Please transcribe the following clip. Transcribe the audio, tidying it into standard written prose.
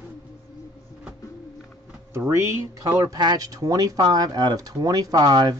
3 color patch, 25 out of 25.